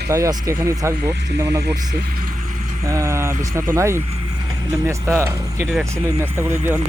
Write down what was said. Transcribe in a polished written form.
তাই আজকে এখানেই থাকবো চিন্তা ভাবনা করছি। বিছনা তো নাই, এটা মেস্তা কেটে রাখছিল, ওই মেস্তাগুলো দিয়ে এখন।